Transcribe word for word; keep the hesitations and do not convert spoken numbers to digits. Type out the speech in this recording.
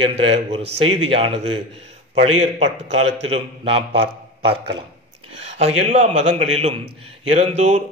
என்ற ஒரு செய்தியானது பழைய ஏற்பாட்டு காலத்திலும் நாம் பார்க்கலாம். ஆக எல்லா மதங்களிலும் இறந்தோர்.